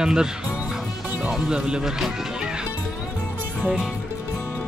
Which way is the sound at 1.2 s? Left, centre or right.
Centre.